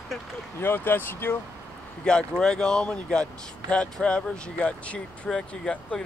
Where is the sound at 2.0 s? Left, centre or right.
Centre.